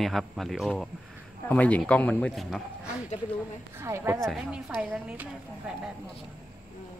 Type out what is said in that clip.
นี่ครับมาริโอ ทำไมหญิงกล้องมันมืดอย่างเนาะ อ้าวหนูจะไปรู้ไหม ไข่ไปแบบไม่มีไฟสักนิดเลยสงสัยแบตหมด